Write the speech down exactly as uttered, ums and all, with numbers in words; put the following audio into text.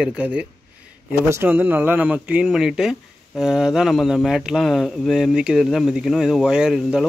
இருக்காது. இதை ஃபஸ்ட்டு வந்து நல்லா நம்ம க்ளீன் பண்ணிவிட்டு தான் நம்ம அந்த மேட்லாம் மிதிக்கிறது இருந்தால் மிதிக்கணும். எதுவும் ஒயர் இருந்தாலும்.